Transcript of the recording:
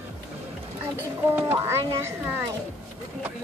Ati ko أنا هاي.